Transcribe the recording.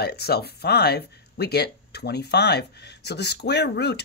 Itself 5, we get 25. So the square root